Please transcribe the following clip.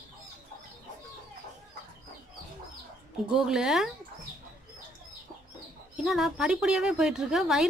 கோகுலு என்னடா படிப்படியாகவே போயிட்டுருக்க? வயிறு.